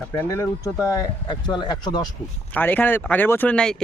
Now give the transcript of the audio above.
প্যান্ডেলের উচ্চতা actual 110 foot. আর এখানে আগের বছরের ন্যায়।